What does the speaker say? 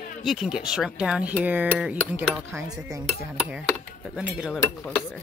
You can get shrimp down here. You can get all kinds of things down here. But let me get a little closer.